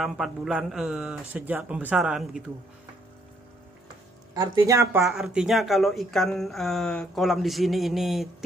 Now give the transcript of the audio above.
4 bulan sejak pembesaran begitu. Artinya apa? Artinya kalau ikan kolam di sini ini